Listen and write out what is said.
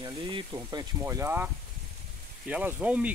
Ali, turma, pra gente molhar. E elas vão